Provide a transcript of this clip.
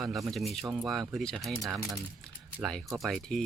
แล้วมันจะมีช่องว่างเพื่อที่จะให้น้ำมัน ไหลเข้าไปที่